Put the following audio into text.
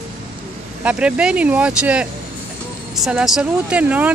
La Prebeni nuoce alla salute, non